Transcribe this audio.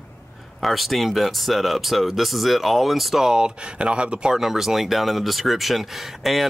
Our steam vent setup. So this is it all installed, and I'll have the part numbers linked down in the description. And